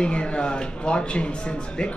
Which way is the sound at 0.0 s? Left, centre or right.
Left.